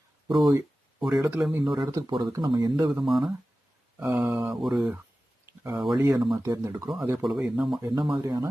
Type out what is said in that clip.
ஒரு இடத்துலேருந்து இன்னொரு இடத்துக்கு போகிறதுக்கு நம்ம எந்த விதமான ஒரு வழியை நம்ம தேர்ந்தெடுக்கிறோம், அதே போலவே என்ன மாதிரியான.